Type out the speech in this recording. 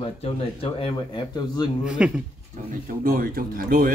Mà trâu này trâu em mà ép trâu rừng luôn đấy. Trâu này trâu đồi, trâu thả đồi.